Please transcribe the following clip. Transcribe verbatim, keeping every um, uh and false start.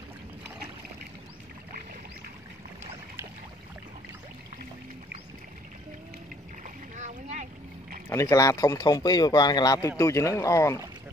អានេះកាឡាធំធំពេក យកគាត់កាឡាទូចទូចជាងហ្នឹងល្អ។